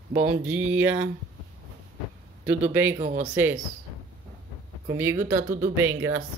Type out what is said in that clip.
Bom dia. Tudo bem com vocês? Comigo tá tudo bem, graças.